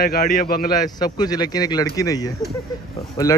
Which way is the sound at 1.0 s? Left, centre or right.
Centre.